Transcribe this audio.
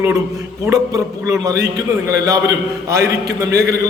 കൂടപ്പിറപ്പുകളോടും അറിയിക്കുന്നു. നിങ്ങളെല്ലാവരും ആയിരിക്കുന്ന മേഖലകൾ.